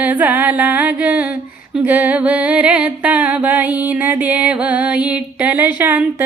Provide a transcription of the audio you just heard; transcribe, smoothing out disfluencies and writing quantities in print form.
झाला ग, गवरताबाईन देव इट्टल शांत.